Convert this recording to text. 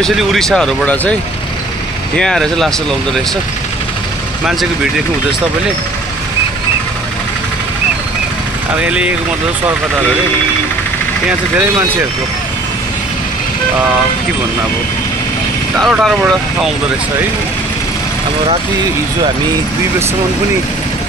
Specially उडिसाहरूबाट चाहिँ यहाँ आएर चाहिँ लासा लाउँदो रहेछ। मान्छेको भिड देख्नु हुँदैछ तपाईँले। अब यहाँ लेखेको मतलब स्वर्गद्वार अरे। यहाँ चाहिँ धेरै मान्छेहरूको के भन्नु अब टाढो टाढोबाट आउँदो रहेछ है। अब राति हिजो हामी 2 बजीसम्म पनि।